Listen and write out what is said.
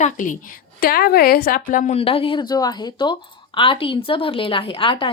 टाकली. त्यावेळेस आपला मुंडा घेर जो आहे तो 8 इंच भरलेला आहे. 8.